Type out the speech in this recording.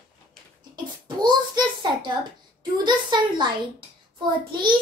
Expose the setup to the sunlight for at least